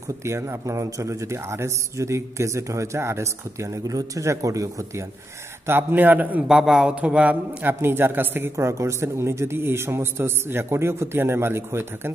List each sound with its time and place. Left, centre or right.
0.2 s a man's voice: right
5.7 s a man's voice: right
6.4 s a man's voice: centre
7.6 s a man's voice: right